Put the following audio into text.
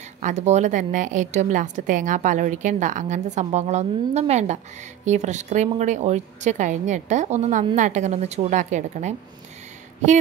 അതുപോലെ തന്നെ ഏറ്റവും ലാസ്റ്റ് തേങ്ങാപ്പാൽ ഒഴിക്കണ്ട, അങ്ങനത്തെ സംഭവങ്ങളൊന്നും വേണ്ട. ഈ ഫ്രഷ് ക്രീമും കൂടി ഒഴിച്ച് കഴിഞ്ഞിട്ട് ഒന്ന് നന്നായിട്ട് ഇങ്ങനെ ഒന്ന് ചൂടാക്കി എടുക്കണേ. ഇനി.